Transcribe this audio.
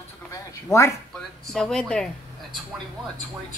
What? The weather. At 21, 22.